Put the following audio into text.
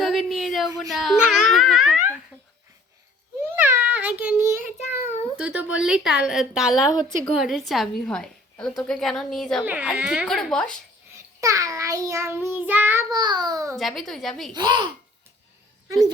তোকে নিয়ে যাবো না। না, আগে নিয়ে যাও। তুই তো বললি তালা হচ্ছে ঘরের চাবি হয়, তাহলে তোকে কেন নিয়ে যাবো? আর ঠিক করে বস। তালাই আমি যাব। যাবি তুই? যাবি? হ্যাঁ। আমি।